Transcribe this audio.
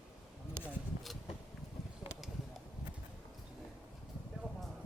백업.